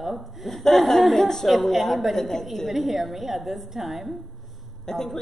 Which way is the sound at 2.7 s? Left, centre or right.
Centre.